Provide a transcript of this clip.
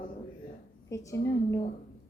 Peçin önündə.